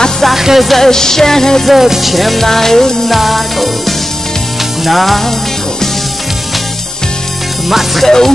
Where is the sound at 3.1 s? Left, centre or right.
Centre.